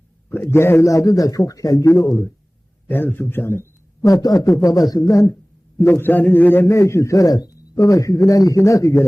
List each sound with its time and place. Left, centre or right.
0.5 s a man's voice: left
2.8 s speech: left
4.0 s a man's voice: left
5.3 s a man's voice: left